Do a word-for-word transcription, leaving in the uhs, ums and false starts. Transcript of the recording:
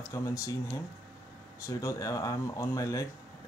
Come and seen him. So it was uh, I'm on my leg.